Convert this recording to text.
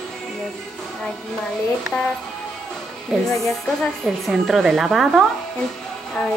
Hay maletas y varias cosas. El centro de lavado.